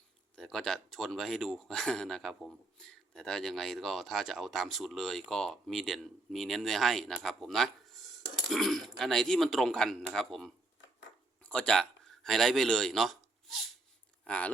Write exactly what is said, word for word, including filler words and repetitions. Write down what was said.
แต่ก็จะชนไว้ให้ดู นะครับผม แต่ถ้ายังไงก็ถ้าจะเอาตามสูตรเลยก็มีเด่นมีเน้นไว้ให้นะครับผมนะ อันไหนที่มันตรงกันนะครับผม ก็จะไฮไลท์ไปเลยเนาะ อ่า